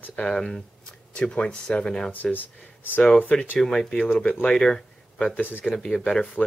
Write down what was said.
2.7 ounces. So 32 might be a little bit lighter, but this is going to be a better flip.